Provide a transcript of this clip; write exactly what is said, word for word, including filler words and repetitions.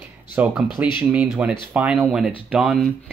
So completion means when it's final, when it's done.